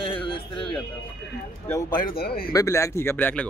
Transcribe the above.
इस तरह भी आता है जब वो बाहर होता है ना। भाई ब्लैक ठीक है, ब्लैक लगाओ।